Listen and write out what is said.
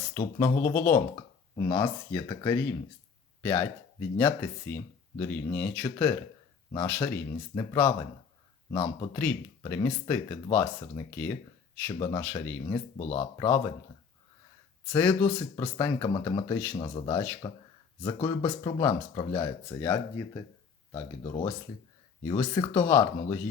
Наступна головоломка. У нас є така рівність. 5 відняти 7 дорівнює 4. Наша рівність неправильна. Нам потрібно перемістити два сірники, щоб наша рівність була правильною. Це є досить простенька математична задачка, з якою без проблем справляються як діти, так і дорослі. І усі, хто гарно логічно